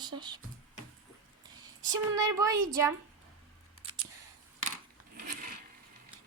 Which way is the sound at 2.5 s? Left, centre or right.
Right.